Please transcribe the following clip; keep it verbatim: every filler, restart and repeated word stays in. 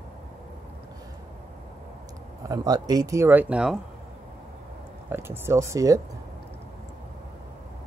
I'm at eighty right now. I can still see it.